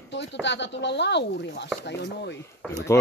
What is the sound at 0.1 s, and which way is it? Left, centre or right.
Speech, left.